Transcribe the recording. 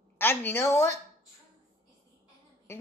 And you know what?